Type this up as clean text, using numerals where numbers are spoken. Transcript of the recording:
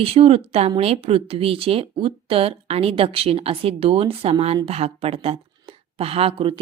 विषुववृत्तामुळे पृथ्वीचे उत्तर आणि दक्षिण असे दोन समान भाग पडतात. पहा आकृती.